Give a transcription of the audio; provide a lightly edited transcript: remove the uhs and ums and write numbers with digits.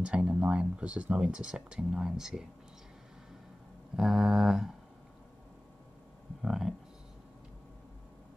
Contain a 9 because there's no intersecting 9s here. Right.